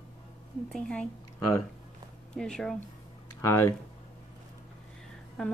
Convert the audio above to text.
Say hi. Hi. Israel. Hi. I'm